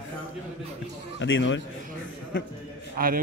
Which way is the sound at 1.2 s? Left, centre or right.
Left.